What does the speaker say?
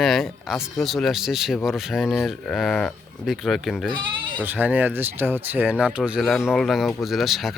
হ্যাঁ, আজকেও চলে আসছি সে বড় শাহিনের বিক্রয় কেন্দ্রে। তো শাহিনের অ্যাড্রেসটা হচ্ছে নাটোর জেলা নলডাঙ্গা উপজেলা শাখা।